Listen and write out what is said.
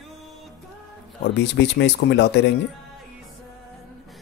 और बीच बीच में इसको मिलाते रहेंगे।